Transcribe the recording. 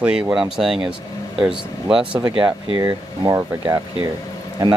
What I'm saying is there's less of a gap here, more of a gap here. And